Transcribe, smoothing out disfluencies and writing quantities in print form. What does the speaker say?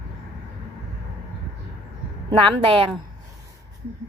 น้ำแดง